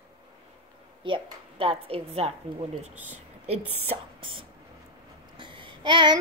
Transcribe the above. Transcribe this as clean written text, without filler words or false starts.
Yep, that's exactly what it is. It sucks. And